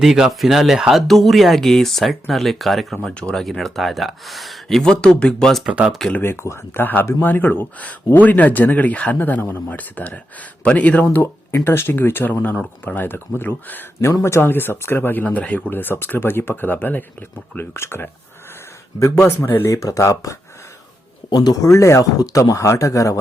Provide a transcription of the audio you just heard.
ಇದೀಗ ಫಿನಾಲೆ ಅದ್ದೂರಿಯಾಗಿ ಸೆಟ್ನಲ್ಲಿ ಕಾರ್ಯಕ್ರಮ ಜೋರಾಗಿ ನಡೀತಾ ಇದೆ. ಇವತ್ತು ಬಿಗ್ ಬಾಸ್ ಪ್ರತಾಪ್ ಗೆಲ್ಲಬೇಕು ಅಂತ ಅಭಿಮಾನಿಗಳು ಊರಿನ ಜನಗಳಿಗೆ ಅನ್ನದಾನವನ್ನು ಮಾಡಿಸಿದ್ದಾರೆ. ಬನ್ನಿ, ಇದರ ಒಂದು ಇಂಟ್ರೆಸ್ಟಿಂಗ್ ವಿಚಾರವನ್ನು ನೋಡ್ಕೊಂಬರೋಣ. ಇದಕ್ಕೂ ಮೊದಲು ನೀವು ನಮ್ಮ ಚಾನಲ್ಗೆ ಸಬ್ಸ್ಕ್ರೈಬ್ ಆಗಿಲ್ಲ ಅಂದ್ರೆ ಹೇಗೆ ಕೂಡಲೇ ಸಬ್ಸ್ಕ್ರೈಬ್ ಆಗಿ ಪಕ್ಕದ bell icon click ಮಾಡ್ಕೊಳ್ಳಿ ವೀಕ್ಷಕರೇ. ಬಿಗ್ ಬಾಸ್ ಮನೆಯಲ್ಲಿ ಪ್ರತಾಪ್ ಒಂದು ಒಳ್ಳೆಯ ಉತ್ತಮ ಆಟಗಾರ.